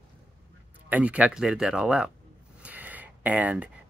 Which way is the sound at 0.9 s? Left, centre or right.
Centre.